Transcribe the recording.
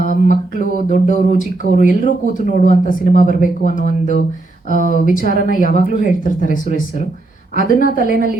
ಮಕ್ಕಳು, ದೊಡ್ಡವರು, ಚಿಕ್ಕವರು ಎಲ್ಲರೂ ಕೂತು ನೋಡುವಂಥ ಸಿನಿಮಾ ಬರಬೇಕು ಅನ್ನೋ ಒಂದು ವಿಚಾರನ ಯಾವಾಗಲೂ ಹೇಳ್ತಿರ್ತಾರೆ ಸುರೇಶ್ ಸರ್. ಅದನ್ನ ತಲೆನಲ್ಲಿ.